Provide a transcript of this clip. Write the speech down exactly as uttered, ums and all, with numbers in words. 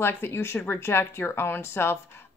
That you should reject your own self.